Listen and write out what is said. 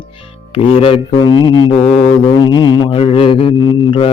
பிறக்கும் போதும் அழுகின்றாய்.